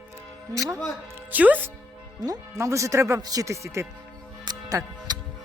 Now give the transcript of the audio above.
Муа. Чус? Ну, нам вже треба вчитись іти. Так.